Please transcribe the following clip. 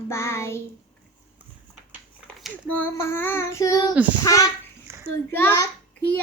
ใบ มอม้า คึกคัก ยักษ์